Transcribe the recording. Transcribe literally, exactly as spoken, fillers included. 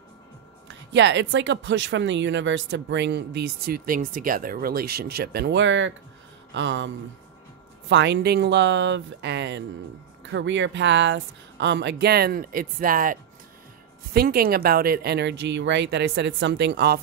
Yeah, it's like a push from the universe to bring these two things together, relationship and work, um, finding love and career paths. Um, again, it's that thinking about it energy, right? That I said it's something off.